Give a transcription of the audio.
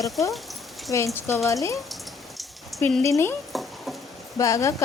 వరకు వేయించుకోవాలి. పిండిని బాగా.